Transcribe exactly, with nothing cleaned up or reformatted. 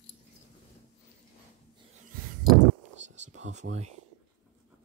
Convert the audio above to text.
So that's the pathway.